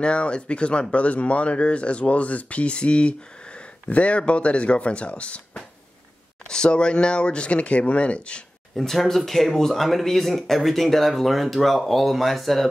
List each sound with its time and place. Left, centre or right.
0.0 s speech: left
6.5 s speech: left
8.7 s speech: centre